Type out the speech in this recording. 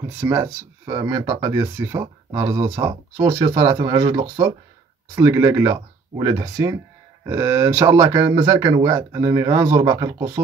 كنت سمعت في منطقة ديال السيفا نهار زرتها، صورتي صراحة غير جوج القصور، قصر القلاقله ولاد حسين. ان شاء الله كان مازال كنواعد انني غنزور باقي القصور.